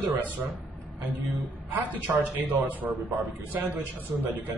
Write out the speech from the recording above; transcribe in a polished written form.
The restaurant and you have to charge $8 for every barbecue sandwich. Assume that you can